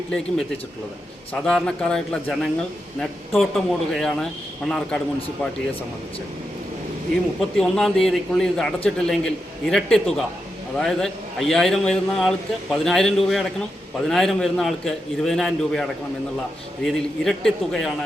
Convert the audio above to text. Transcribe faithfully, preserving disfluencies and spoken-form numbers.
വീട്ടിലേക്കും എത്തിച്ചിട്ടുള്ളത്. സാധാരണക്കാരായിട്ടുള്ള ജനങ്ങൾ നെട്ടോട്ടമോടുകയാണ് മണ്ണാർക്കാട് മുനിസിപ്പാലിറ്റിയെ സംബന്ധിച്ച്. ഈ മുപ്പത്തി ഒന്നാം തീയതിക്കുള്ളിൽ ഇത് അടച്ചിട്ടില്ലെങ്കിൽ ഇരട്ടി തുക, അതായത് അയ്യായിരം വരുന്ന ആൾക്ക് പതിനായിരം രൂപ അടക്കണം, പതിനായിരം വരുന്ന ആൾക്ക് ഇരുപതിനായിരം രൂപ അടക്കണം എന്നുള്ള രീതിയിൽ ഇരട്ടി തുകയാണ്.